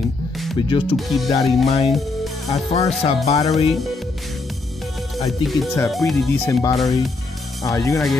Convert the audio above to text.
But just to keep that in mind. As far as a battery, I think it's a pretty decent battery. You're gonna get